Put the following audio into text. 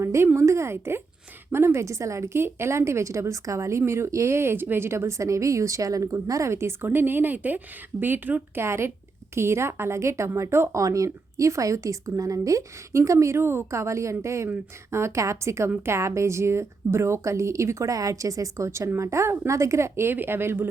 అండి. ముందుగా అయితే మనం వెజ్ సలాడ్కి ఎలాంటి వెజిటబుల్స్ కావాలి, మీరు ఏ ఏ వెజిటబుల్స్ అనేవి యూజ్ చేయాలనుకుంటున్నారో అవి తీసుకోండి. నేనైతే బీట్రూట్, క్యారెట్, కీరా, అలాగే టమాటో, ఆనియన్ ఈ 5 తీసుకున్నానండి. ఇంకా మీరు కావాలి అంటే capsicum, cabbage, broccoli ఇవి కూడా యాడ్ చేసేసుకోవచ్చు అనమాట. నా దగ్గర ఏవి అవైలబుల్.